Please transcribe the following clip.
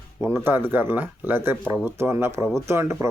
ఉన్నతాధికారుల, లేకపోతే ప్రభుత్వం అన్నా? ప్రభుత్వం అంటే.